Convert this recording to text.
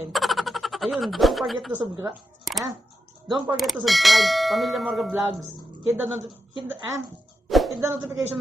Ayun, don't forget to subscribe. Eh? Don't forget to subscribe. Pamilya Morga Vlogs. Hit the notification.